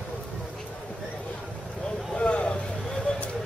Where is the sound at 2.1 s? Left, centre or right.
Left.